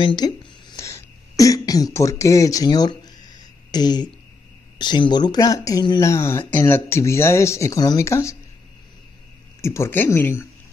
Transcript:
¿Por qué el Señor se involucra en las actividades económicas? ¿Y por qué? Miren.